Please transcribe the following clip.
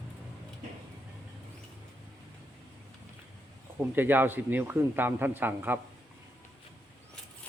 โคมจะยาว10 นิ้วครึ่งตามท่านสั่งครับ